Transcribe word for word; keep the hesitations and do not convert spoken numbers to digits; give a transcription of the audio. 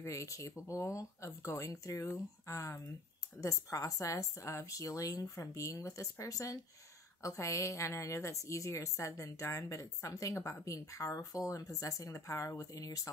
Very capable of going through um, this process of healing from being with this person. Okay, and I know that's easier said than done, but it's something about being powerful and possessing the power within yourself.